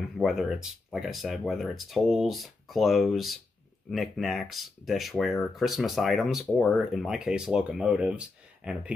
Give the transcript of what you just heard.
Whether it's, like I said, whether it's tools, clothes, knickknacks, dishware, Christmas items, or in my case, locomotives and a